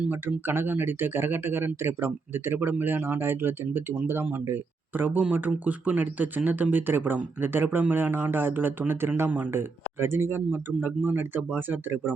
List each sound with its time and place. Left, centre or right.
0.1 s speech: right